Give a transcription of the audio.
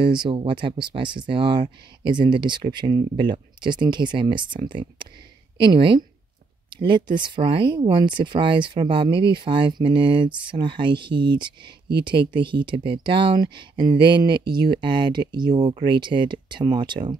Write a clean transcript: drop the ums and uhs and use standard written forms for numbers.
Or what type of spices they are is in the description below, just in case I missed something. Anyway, let this fry. Once it fries for about maybe 5 minutes on a high heat, you take the heat a bit down and then you add your grated tomato.